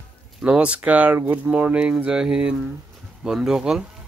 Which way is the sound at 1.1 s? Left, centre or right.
Right.